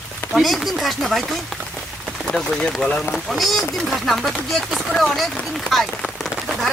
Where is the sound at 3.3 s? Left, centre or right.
Centre.